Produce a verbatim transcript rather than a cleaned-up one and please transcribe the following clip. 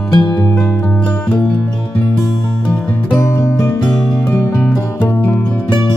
(no speech)